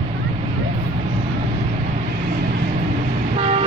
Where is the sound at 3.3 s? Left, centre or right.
Right.